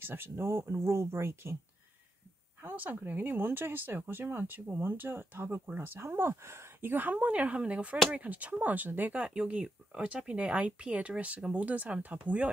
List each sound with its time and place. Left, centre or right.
0.0 s speech: right
2.6 s speech: right
9.2 s speech: right